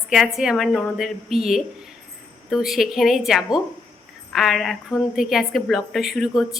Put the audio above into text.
আজকে আছে আমার ননদের বিয়ে, তো সেখানেই যাব। আর এখন থেকে আজকে ব্লগটা শুরু করছি।